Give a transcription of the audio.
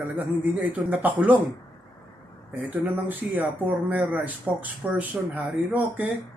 Talagang hindi niya ito napakulong. Eh, ito namang si former spokesperson Harry Roque.